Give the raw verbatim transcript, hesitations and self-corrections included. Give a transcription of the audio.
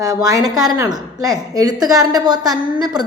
വായനക്കാരനാണ്, അല്ലേ? എഴുത്തുകാരന്റെ പോലെ തന്നെ.